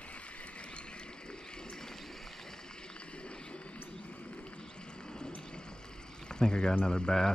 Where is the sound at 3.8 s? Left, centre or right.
Left.